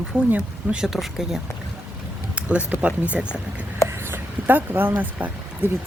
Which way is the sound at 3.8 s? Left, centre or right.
Right.